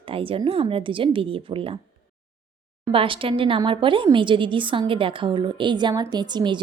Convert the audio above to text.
তাই জন্য আমরা দুজন বেরিয়ে পড়লাম। বাস স্ট্যান্ডে নামার পরে মেজো দিদির সঙ্গে দেখা হলো। এই যে আমার পেঁচি মেজো।